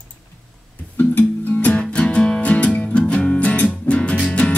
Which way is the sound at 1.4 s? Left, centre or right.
Left.